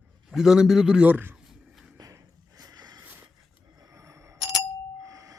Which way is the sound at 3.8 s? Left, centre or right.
Right.